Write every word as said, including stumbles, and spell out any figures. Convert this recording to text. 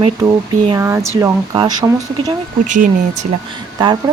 Tomato, পেঁয়াজ, লঙ্কা সমস্ত কিছু আমি কুচিয়ে নিয়েছিলাম। তারপরে।